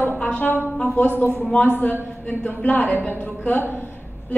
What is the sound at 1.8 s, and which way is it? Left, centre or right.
A woman's voice, left.